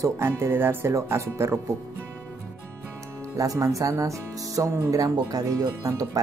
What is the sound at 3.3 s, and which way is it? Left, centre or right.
Speech, right.